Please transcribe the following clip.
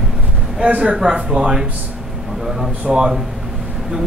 As aircraft climbs, quando a aeronave sobe, the